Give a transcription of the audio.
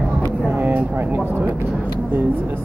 And right next to it is a